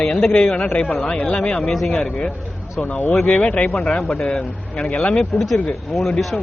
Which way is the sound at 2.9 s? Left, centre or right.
Left.